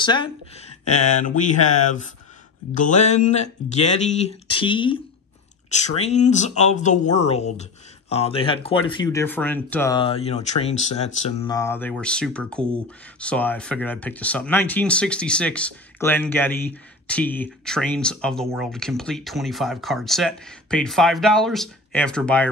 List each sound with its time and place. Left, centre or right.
0.0 s speech: centre